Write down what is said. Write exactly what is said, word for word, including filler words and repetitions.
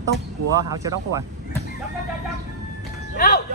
Tốt của Hảo Châu Đốc các bạn.